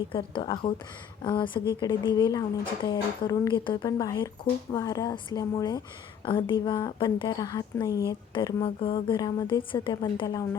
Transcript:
करतो आहोत. सगळीकडे दिवे लावण्याची तयारी करून घेतोय, पण बाहेर खूप वारा असल्यामुळे दिवा पणत्या राहत नाही आहेत, तर मग घरामध्येच त्या पणत्या लावणार.